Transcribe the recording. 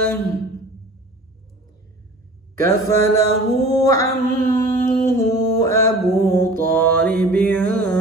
كفله عمه أبو طالب.